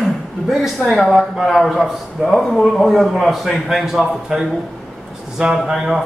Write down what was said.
The biggest thing I like about ours, the only other one I've seen hangs off the table. It's designed to hang off.